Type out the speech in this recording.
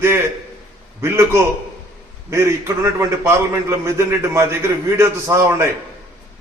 ఇదే బిల్లుకు మీరు ఇక్కడ ఉన్నటువంటి పార్లమెంట్లో మిథున్ రెడ్డి మా దగ్గర వీడియోతో సహా ఉన్నాయి.